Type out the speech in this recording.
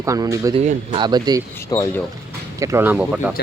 દુકાનોની બધું છે ને, આ બધી સ્ટોલ જો કેટલો લાંબો પટ્ટો.